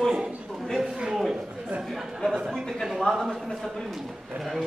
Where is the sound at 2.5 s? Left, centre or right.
Centre.